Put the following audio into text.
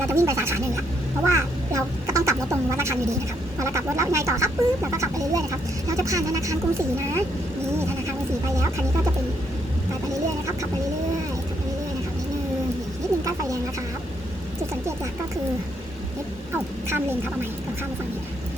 เราจะวิ่งไปสาขาหนึ่งละเพราะว่าเราก็ต้องกลับรถตรงวัดระฆังอยู่ดีนะครับพอเรากลับรถแล้วไงต่อครับปึ๊บเราก็ขับไปเรื่อยๆนะครับเราจะผ่านธนาคารกรุงศรีนะนี่ธนาคารกรุงศรีไปแล้วคันนี้ก็จะเป็น ไปเรื่อยๆนะครับขับไปเรื่อยๆขับไปเรื่อยๆนะครับนิดนึงนิดนึงใกล้ไฟแดงแล้วครับ จุดสังเกตหลักก็คือ เอ้าข้ามเลนครับเอาใหม่เราข้ามมาฝั่งนี้